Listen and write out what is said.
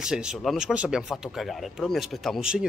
Nel senso, l'anno scorso abbiamo fatto cagare, però mi aspettavo un segno.